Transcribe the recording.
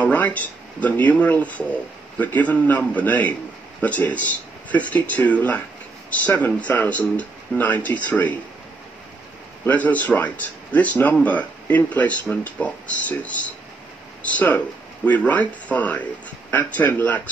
Write the numeral for the given number name, that is 52,07,093. Let us write this number in placement boxes. So, we write 5 at 10 lakh.